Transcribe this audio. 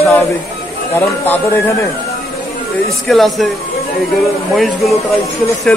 স্বাভাবিক, কারণ তাদের এখানে স্কেল আছে, এই মহিষগুলো তারা স্কেলে সেল।